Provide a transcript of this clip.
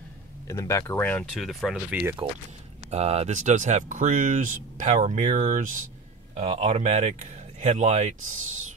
And then back around to the front of the vehicle. This does have cruise, power mirrors, automatic headlights.